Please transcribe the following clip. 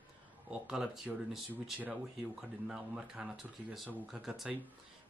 Oo qalabkii oo dhan isugu jira, wixii uu ka dhinaa uu markaana Turkiga isagu ka gatay.